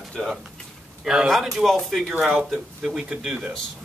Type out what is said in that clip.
Aaron, how did you all figure out that we could do this?